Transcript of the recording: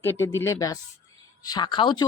কেটে দিলে ব্যাস, শাখাও।